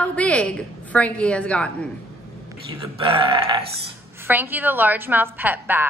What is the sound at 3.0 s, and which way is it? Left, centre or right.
Mantra, centre.